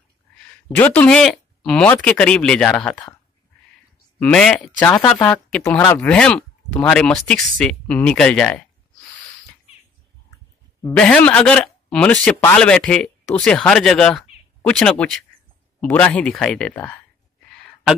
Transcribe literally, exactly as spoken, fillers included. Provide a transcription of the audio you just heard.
जो तुम्हें मौत के करीब ले जा रहा था। मैं चाहता था कि तुम्हारा वहम तुम्हारे मस्तिष्क से निकल जाए। वहम अगर मनुष्य पाल बैठे तो उसे हर जगह कुछ न कुछ बुरा ही दिखाई देता है।